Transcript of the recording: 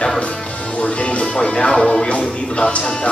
Ever. We're getting to the point now where we only leave about 10,000.